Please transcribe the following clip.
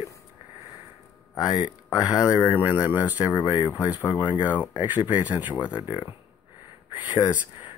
I highly recommend that most everybody who plays Pokemon Go actually pay attention to what they're doing. Because